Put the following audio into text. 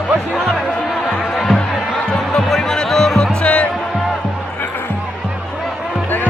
প্রচন্ড পরিমাণে দৌড় হচ্ছে। দেখা।